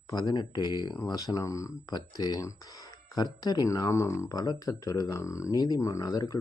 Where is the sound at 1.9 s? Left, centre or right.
Left.